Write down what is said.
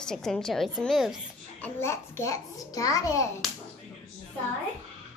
Sticks and show you some moves. And let's get started. So,